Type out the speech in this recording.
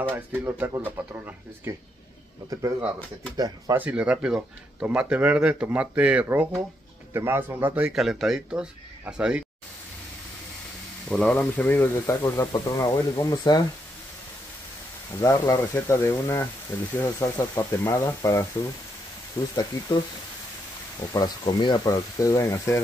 Estilo tacos La Patrona. Es que no te pierdas la recetita, fácil y rápido. Tomate verde, tomate rojo, temados un rato ahí calentaditos, asaditos. Hola, hola mis amigos de Tacos La Patrona. Hoy les vamos a dar la receta de una deliciosa salsa tatemada para sus taquitos o para su comida, para lo que ustedes vayan a hacer.